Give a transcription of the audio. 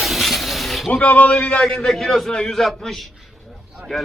Bu kafalı lidakinin de kilosuna 160.